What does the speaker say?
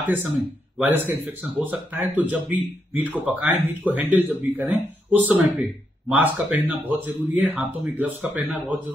समय वायरस का इन्फेक्शन हो सकता है। तो जब भी मीट को पकाएं, मीट को हैंडल जब भी करें, उस समय पे मास्क का पहनना बहुत जरूरी है, हाथों में ग्लव्स का पहनना बहुत जरूरी।